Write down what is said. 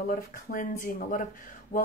A lot of cleansing, a lot of